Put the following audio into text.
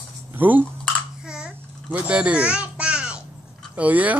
Who? Huh? What that is? Oh, yeah?